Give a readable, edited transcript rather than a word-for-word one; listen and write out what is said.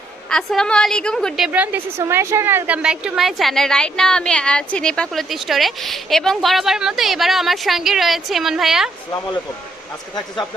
আসসালামু আলাইকুম, good day everyone, this is Sumaiya Shahan, welcome back to my channel. Right now আমি আছি Nipa cloth স্টোরে এবং বরাবর মতো এবারও আমার সঙ্গে রয়েছে ইমন ভাইয়া। আসসালামু আলাইকুম। আজকে থাকছে আপনার।